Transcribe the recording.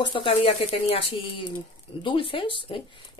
Puesto que había que tenía así dulces, ¿eh?